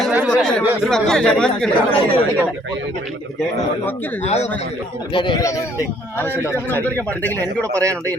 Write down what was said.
എന്തെങ്കിലും എന്റെ കൂടെ പറയാനുണ്ടെങ്കിൽ.